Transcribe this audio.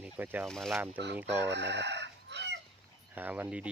นี่ก็จะเอามาล่ามตรงนี้ก่อนนะครับ หาวันดีๆ